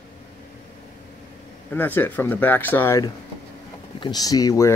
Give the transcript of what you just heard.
And that's it. From the back side, you can see where